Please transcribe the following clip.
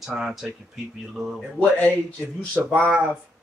Time, take your people, your love. At what age, if you survive